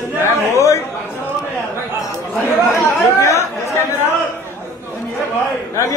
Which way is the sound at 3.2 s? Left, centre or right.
Left.